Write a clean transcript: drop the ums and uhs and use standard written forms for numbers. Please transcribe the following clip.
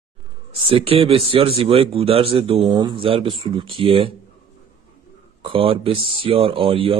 سکه بسیار زیبای گودرز دوم، ضرب سلوکیه، کار بسیار عالی.